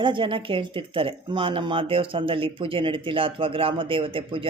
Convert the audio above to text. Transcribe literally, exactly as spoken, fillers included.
ಜನ ಕೇಳ್ತಿರ್ತಾರೆ, ಅಮ್ಮ ನಮ್ಮ ದೇವಸ್ಥಾನದಲ್ಲಿ ಪೂಜೆ ನಡೀತಿಲ್ಲ ಅಥವಾ ಗ್ರಾಮ ದೇವತೆ ಪೂಜೆ.